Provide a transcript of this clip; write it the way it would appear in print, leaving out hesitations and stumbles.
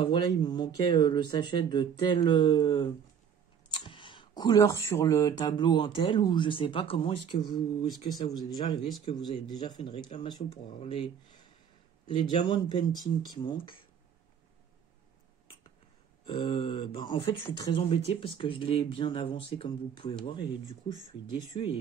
Voilà, il me manquait le sachet de telle couleur sur le tableau en tel, ou je sais pas comment, est-ce que ça vous est déjà arrivé, est-ce que vous avez déjà fait une réclamation pour avoir les diamond painting qui manquent? En fait, je suis très embêté parce que je l'ai bien avancé comme vous pouvez voir et du coup, je suis déçu. Et